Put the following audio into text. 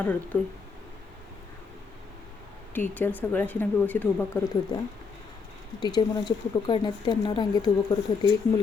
रडतोय. Teacher सगळ्यांना व्यवस्थित उभा करत होत्या. टीचर मुलांचे फोटो काढण्यात त्यांना रांगेत उभं करत होते. एक मुलगी.